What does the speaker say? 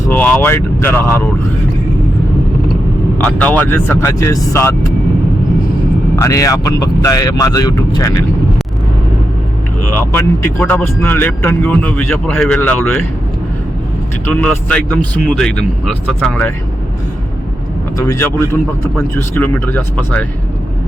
So avoid करा हा road. आता वाजले सकाळचे 7 आणि आपण बघताय माझा यूट्यूब चॅनेल. आपण तिकोटापासून लेफ्ट टर्न घेऊन विजापूर हायवेला लागलोय. तिथून रस्ता एकदम स्मूथ आहे, एकदम रस्ता चांगला आहे. आता विजापूर इथून फक्त 25 किलोमीटरच्या आसपास आहे.